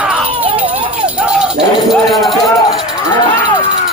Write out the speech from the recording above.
Lines.